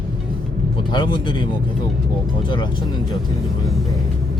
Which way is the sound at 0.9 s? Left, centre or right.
Centre.